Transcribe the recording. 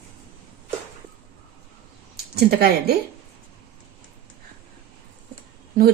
చింతకాయ అండి. నువ్వు.